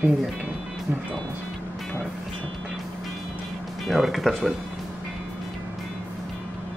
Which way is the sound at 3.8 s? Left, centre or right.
Centre.